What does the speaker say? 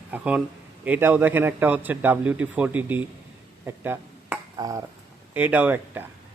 এখন এটাও দেখেন, একটা হচ্ছে WT40D একটা, আর এটাও একটা।